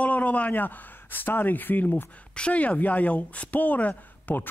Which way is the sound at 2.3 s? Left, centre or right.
Centre.